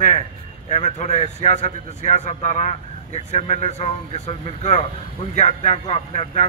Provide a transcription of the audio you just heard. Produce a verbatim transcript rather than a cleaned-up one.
एवं थोड़े सियासत सियासतदार x M L A उनके सब मिलकर उनके अज्ञा को अपने अज्ञा।